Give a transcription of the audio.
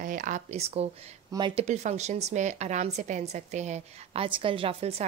है। आप इसको मल्टीपल फंक्शंस में आराम से पहन सकते हैं। आजकल रफल।